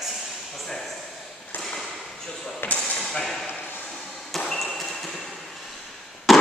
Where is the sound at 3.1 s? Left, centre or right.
Centre.